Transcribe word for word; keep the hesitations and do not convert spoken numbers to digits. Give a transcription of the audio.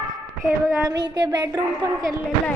हे बघा, आम्ही इथे बेडरूम पण केलेला आहे.